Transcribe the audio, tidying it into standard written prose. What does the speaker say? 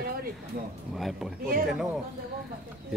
No. Vaya, pues. ¿Por qué no?